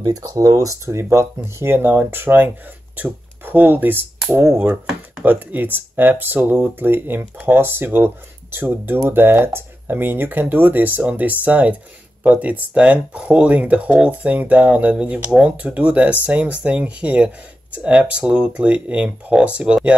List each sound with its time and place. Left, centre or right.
0.0 s speech: right
5.2 s speech: right